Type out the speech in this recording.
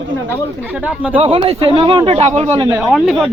Double কিনা সেটা আপনাদের। কখনোই সেম অ্যামাউন্টে ডাবল বলে না, অনলি ফর।